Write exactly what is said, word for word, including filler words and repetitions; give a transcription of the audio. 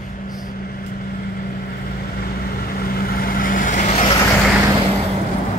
(no speech)